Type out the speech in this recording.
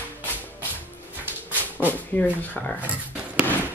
Oh, hier is een schaar.